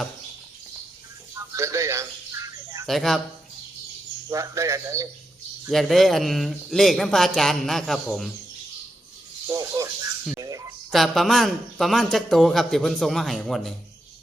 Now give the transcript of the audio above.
ได้ยัง ใช่ครับ ว่าได้อันไหน อยากได้อันเลขน้ำพระอาจารย์นะครับผม โอ้โห กับประมาณจักโตครับที่เพิ่นส่งมาให้งวดนี้